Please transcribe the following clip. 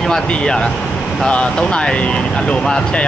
မှသိရတာအာ3နာရီအလိုမှဖြတ်ရ။